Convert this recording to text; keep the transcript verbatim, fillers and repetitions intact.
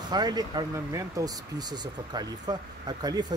Highly ornamental species of Acalypha. Acalypha.